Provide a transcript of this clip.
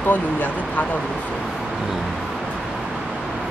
多有氧就爬到流水。嗯。